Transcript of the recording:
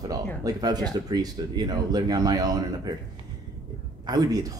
at all. Like if I was just a priest, you know, living on my own in a parish, I would be a